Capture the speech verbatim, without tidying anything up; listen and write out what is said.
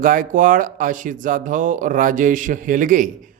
Gaikwad, Ashish Jadhav, Rajesh Helge.